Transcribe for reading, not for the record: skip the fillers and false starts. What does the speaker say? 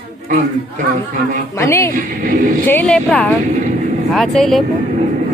అంతా సమాప్తం. మనీ చేయి లేపురా, ఆ చేయి లేపు.